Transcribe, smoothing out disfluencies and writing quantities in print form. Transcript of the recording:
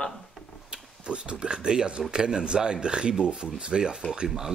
וואס דו בכדי אז זאל קענען זיין די חיבור פון צוויי הפכים.